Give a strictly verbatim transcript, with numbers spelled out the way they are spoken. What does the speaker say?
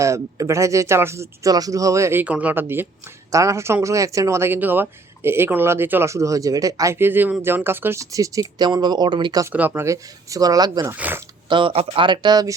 Battery দিয়ে চালা চলা শুরু হবে এই কন্ট্রোলারটা দিয়ে। কারেন্ট আসার সঙ্গে সঙ্গে এক সেকেন্ডের মাথায় কিন্তু আবার এই কন্ট্রোলার দিয়ে চলা শুরু হয়ে যাবে। এটা আইপিএস যেমন যেমন কাজ করে ঠিক তেমনভাবে অটোমেটিক কাজ করে, আপনাকে কিছু করা লাগবে না। তো আরেকটা বিষয়।